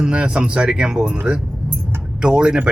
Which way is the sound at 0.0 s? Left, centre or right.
Centre.